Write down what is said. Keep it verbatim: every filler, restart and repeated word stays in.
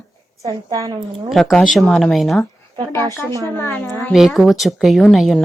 సంతానమును ప్రకాశమానమైన ప్రకాశమానమైన వేకువ చుక్కయు నయ్యున్నాను.